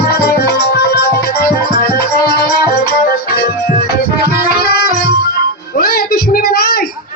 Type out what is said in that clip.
ওই, তুই শুনিবে নাই?